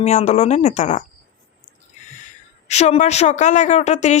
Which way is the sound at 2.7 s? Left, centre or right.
Left.